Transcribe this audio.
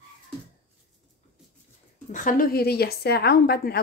نخلوه يريح ساعة ومن بعد.